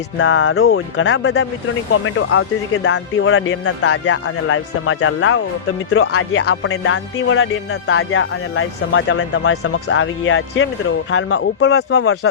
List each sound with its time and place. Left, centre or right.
0.2 s speech: left